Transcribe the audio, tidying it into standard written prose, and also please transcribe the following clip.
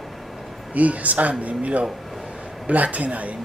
ይህ ሕፃን የሚለው ብላቴና።